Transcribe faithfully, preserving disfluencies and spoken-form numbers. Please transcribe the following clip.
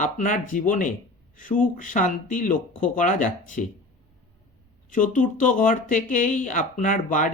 আপনার জীবনে সুখ শান্তি লক্ষ্য করা যাচ্ছে। চতুর্থ ঘর থেকেই আপনার বাড়ি।